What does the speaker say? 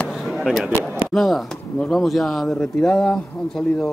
Venga, tío. Nada, nos vamos ya de retirada. Han salido.